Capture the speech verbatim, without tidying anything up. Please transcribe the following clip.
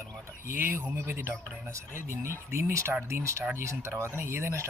అనమాట. ఏ homeopathy doctor అయినా సరే దీన్ని దీన్ని స్టార్ట్ దీన్ని స్టార్ట్ చేసిన తర్వాతనే ఏదైనా.